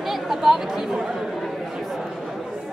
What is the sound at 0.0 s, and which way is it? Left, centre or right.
Speech, centre.